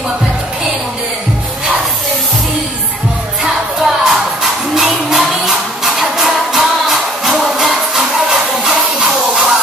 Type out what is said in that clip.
Up at the panel then. Hottest MCs, top five. You need money? I got mine. More knocks than basketball.